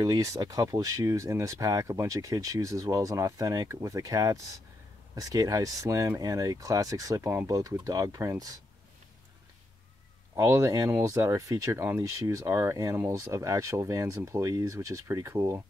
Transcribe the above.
Released a couple shoes in this pack, a bunch of kid shoes as well as an authentic with the cats, a Sk8-Hi Slim, and a classic slip-on, both with dog prints. All of the animals that are featured on these shoes are animals of actual Vans employees, which is pretty cool.